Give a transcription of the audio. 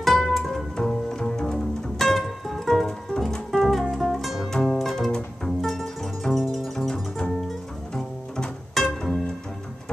(no speech)